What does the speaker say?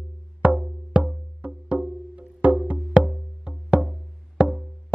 (no speech)